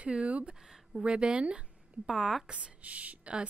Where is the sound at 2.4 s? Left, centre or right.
Right.